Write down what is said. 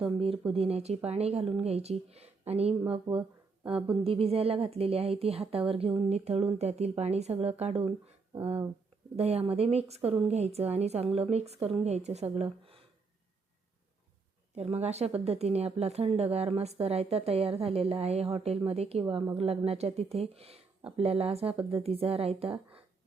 कोथिंबीर, पुदिन्याची पाने घालून घ्यायची आणि मग बुंदी भिजायला घातलेली आहे ती हातावर घेऊन निथळून त्यातील पाणी सगळं काढून दह्यामध्ये मिक्स करून घ्यायचं आणि चांगलं मिक्स करून घ्यायचं सगळं. तर मग अशा पद्धतीने आपला थंडगार मस्त रायता तयार झालेला आहे. हॉटेलमध्ये किंवा मग लग्नाच्या तिथे आपल्याला अशा पद्धतीचा रायता.